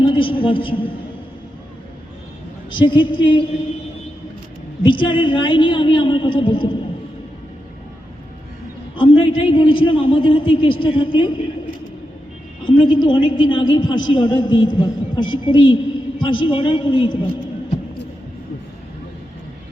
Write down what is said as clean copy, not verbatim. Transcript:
আমাদের সবার ছিল। সেক্ষেত্রে বিচারের রায় নিয়ে আমি আমার কথা বলতে পারব। আমরা এটাই বলেছিলাম, আমাদের হাতে এই কেসটা থাকলে আমরা কিন্তু অনেক দিন আগেই ফাঁসির অর্ডার দিয়ে দিতে পারতাম, ফাঁসির অর্ডার করে দিতে পারতাম।